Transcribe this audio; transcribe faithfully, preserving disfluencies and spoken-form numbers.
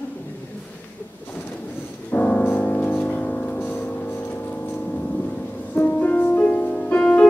(no speech)